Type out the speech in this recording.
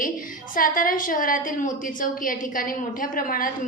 सातारा शहरातील मोती चौक या ठिकाणी मोठ्या प्रमाणात.